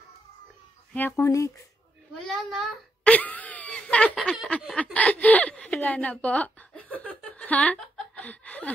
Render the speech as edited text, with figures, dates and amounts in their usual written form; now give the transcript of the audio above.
Kaya ko next. Wala na. Wala na po. Ha?